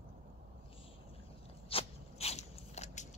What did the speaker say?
(no speech)